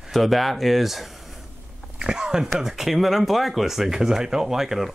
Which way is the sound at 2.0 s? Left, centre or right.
Centre.